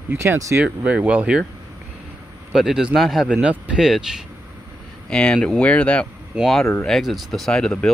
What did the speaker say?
You can't see it very well here, but it does not have enough pitch, and where that water exits the side of the building.